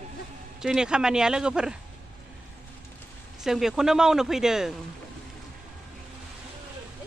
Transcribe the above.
जोंनि खामानिया लोगोफोर, जों बेखौनो मावनो फैदों।